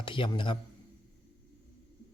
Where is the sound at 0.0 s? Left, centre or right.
Centre.